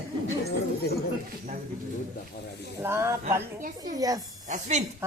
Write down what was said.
பள்ளி. அஸ்வின்.